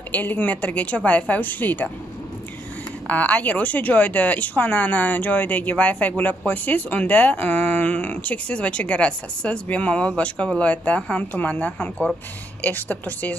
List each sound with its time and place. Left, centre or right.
0.1 s a woman's voice: left
3.1 s a woman's voice: left